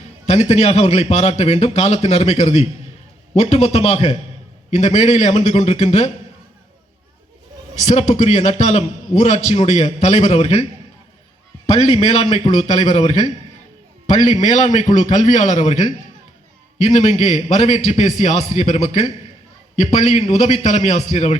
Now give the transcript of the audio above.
தனித்தனியாக அவர்களை பாராட்ட வேண்டும். காலத்தின் அருமை கருதி ஒட்டுமொத்தமாக இந்த மேடையில் அமர்ந்து கொண்டிருக்கின்ற சிறப்புக்குரிய நட்டாலம் ஊராட்சியினுடைய தலைவர் அவர்கள், பள்ளி மேலாண்மை குழு தலைவர் அவர்கள், பள்ளி மேலாண்மை குழு கல்வியாளர் அவர்கள், இன்னும் இங்கே வரவேற்று பேசிய ஆசிரியர் பெருமக்கள், இப்பள்ளியின் உதவி தலைமை ஆசிரியர் அவர்கள்.